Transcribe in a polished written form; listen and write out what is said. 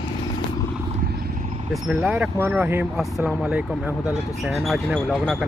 بسم اللہ الرحمن الرحیم۔ السلام علیکم، میں ہوں طلعت حسین۔ اج نے ولاگ نا کرنے